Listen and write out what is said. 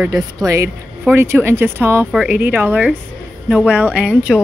Displayed 42 inches tall for $80. Noelle and Joel.